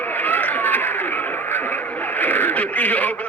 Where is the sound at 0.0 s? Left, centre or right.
Left.